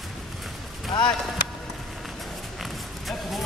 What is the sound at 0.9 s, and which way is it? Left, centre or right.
Speech, left.